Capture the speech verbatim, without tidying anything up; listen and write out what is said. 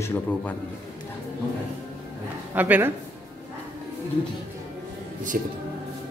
Srila Prabhupada. Apena? Duty. Disebut.